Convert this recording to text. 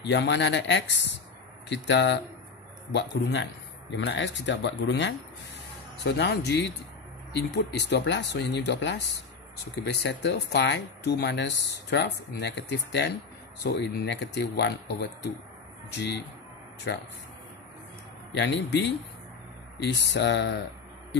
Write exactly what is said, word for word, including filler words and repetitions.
Yang mana ada X, kita buat kurungan. Yang mana X, kita buat kurungan. So now G input is dua belas, so ini dua belas. So kita settle five, two minus twelve, negative ten. So in negative one over two, G twelve. Yang ni B is uh,